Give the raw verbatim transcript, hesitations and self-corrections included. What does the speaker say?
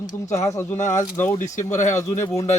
तुमचा हा अजून आज नऊ डिसेंबर आहे, अजूनही बोंडा.